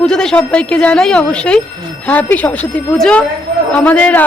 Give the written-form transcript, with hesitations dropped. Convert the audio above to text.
পুজোতে সবাইকে জানাই অবশ্যই হ্যাপি সরস্বতী পুজো। আমাদের।